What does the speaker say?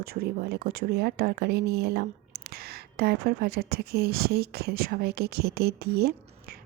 কচুরি বলে, কচুরি আর তরকারি নিয়ে এলাম। তারপর বাজার থেকে এসেই সবাইকে খেতে দিয়ে।